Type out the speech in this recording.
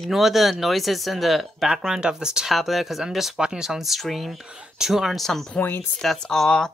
Ignore the noises in the background of this tablet because I'm just watching some stream to earn some points, that's all.